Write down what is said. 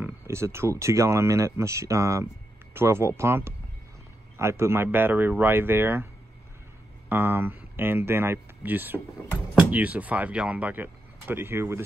It's a 2 gallon a minute 12-volt pump. I put my battery right there, and then I just use a 5-gallon bucket, put it here with the